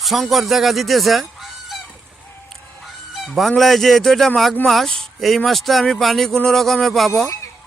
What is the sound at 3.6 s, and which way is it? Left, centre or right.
Speech, centre.